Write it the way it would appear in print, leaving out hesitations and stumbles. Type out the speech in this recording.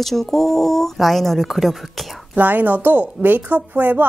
해주고 라이너를 그려볼게요. 라이너도 메이크업 포에버.